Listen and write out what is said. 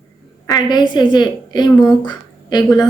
আর guys এই যে এই মুখ, এগুলো।